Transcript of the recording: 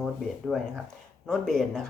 โน้ตเบสด้วยนะครับ โน้ตเบสนะ